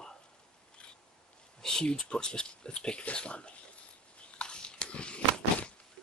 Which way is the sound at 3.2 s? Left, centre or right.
Left.